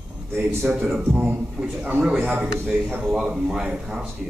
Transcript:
They accepted a poem, which I'm really happy because they have a lot of Mayakovsky.